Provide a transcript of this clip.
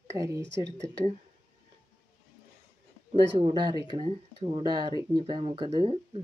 കരിയിച്ചെടുത്തിട്ട് ഇത് ചൂടാറിക്കണ്. ചൂടാറി ഇനിയിപ്പോൾ നമുക്കത്.